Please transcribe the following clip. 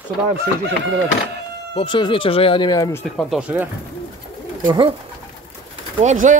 Sprzedałem 60 km. Bo przecież wiecie, że ja nie miałem już tych pantoszy, nie? U Andrzeja.